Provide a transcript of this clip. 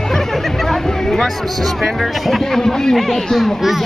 You want some suspenders? Okay, everybody, we got some.